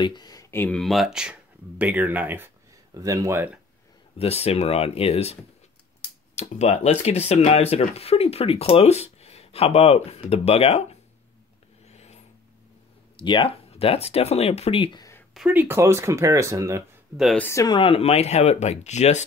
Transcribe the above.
A much bigger knife than what the Cimarron is. But let's get to some knives that are pretty, pretty close. How about the Bugout? Yeah, that's definitely a pretty, pretty close comparison. The Cimarron might have it by just